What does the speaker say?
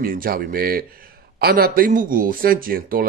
မြင်ကြပေမဲ့ အာဏာသိမ်းမှုကို ဆန့်ကျင်တော်လ